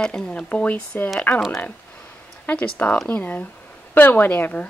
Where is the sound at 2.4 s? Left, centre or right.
Left.